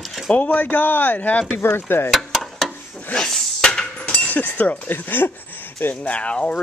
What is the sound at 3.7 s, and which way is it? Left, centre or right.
Hammer, centre.